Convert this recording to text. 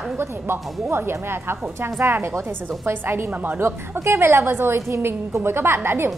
Cũng có thể bỏ mũ bảo hiểm hay là tháo khẩu trang ra để có thể sử dụng Face ID mà mở được. Ok, vậy là vừa rồi thì mình cùng với các bạn đã điểm